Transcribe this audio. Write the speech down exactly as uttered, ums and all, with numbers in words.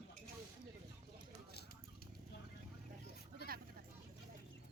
হতে থাক, হতে থাক।